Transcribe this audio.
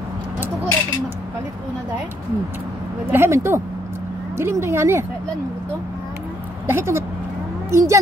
Ato ko atong nakapalit una dai. Lahi man to. Dili mo to yan eh. Kailan mo to? Lahi to nga Indian.